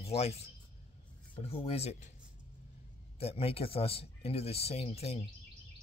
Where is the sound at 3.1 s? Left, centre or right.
Left.